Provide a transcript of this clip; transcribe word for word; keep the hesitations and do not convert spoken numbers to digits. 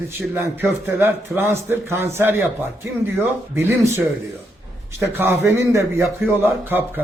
Pişirilen köfteler transtır, kanser yapar. Kim diyor? Bilim söylüyor. İşte kahvenin de yakıyorlar kapkara.